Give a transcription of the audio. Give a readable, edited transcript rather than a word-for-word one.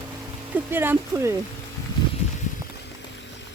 특별한 풀.